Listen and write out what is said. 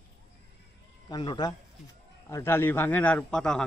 কাণ্ডটা, আর ডালি ভাঙেন আর পাতা ভাঙেন।